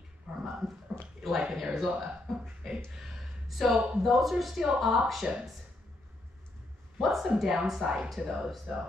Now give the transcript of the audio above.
Or a month, like in Arizona. Okay. So those are still options. What's some downside to those though?